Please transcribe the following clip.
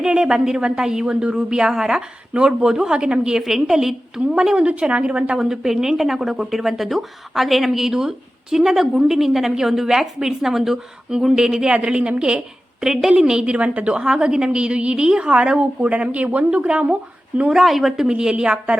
ಎಳೆ ಬಂದಿರುವಂತಹ ಈ ಒಂದು ರೂಬಿ ಆಹಾರ ನೋಡ್ಬೋದು. ಹಾಗೆ ನಮಗೆ ಫ್ರಂಟಲ್ಲಿ ತುಂಬಾನೇ ಒಂದು ಚೆನ್ನಾಗಿರುವಂತಹ ಒಂದು ಪೆಂಡೆಂಟ್ ಅನ್ನ ಕೂಡ ಕೊಟ್ಟಿರುವಂತದ್ದು. ಆದರೆ ನಮಗೆ ಇದು ಚಿನ್ನದ ಗುಂಡಿನಿಂದ ನಮಗೆ ಒಂದು ವ್ಯಾಕ್ಸ್ ಬೀಡ್ಸ್ನ ಒಂದು ಗುಂಡೇನಿದೆ, ಅದರಲ್ಲಿ ನಮಗೆ ಥ್ರೆಡ್ ಅಲ್ಲಿ ನೇಯ್ದಿರುವಂತದ್ದು. ಹಾಗಾಗಿ ನಮಗೆ ಇದು ಇಡೀ ಹಾರವೂ ಕೂಡ ನಮಗೆ 1 ಗ್ರಾಮು 150 ಮಿಲಿಯಲ್ಲಿ ಆಗ್ತಾ.